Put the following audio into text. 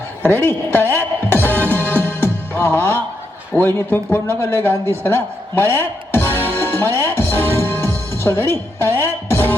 Ready? तळ्यात. हा हा, वहिनी, तुम्ही फोन नका, लय घाण दिसेल हा. मळ्यात, मळ्यात. चल, रेडी? तळ्यात.